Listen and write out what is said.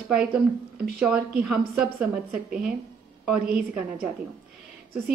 पाई तो I am sure कि हम सब समझ सकते हैं और यही सिखाना चाहती हूँ। So see.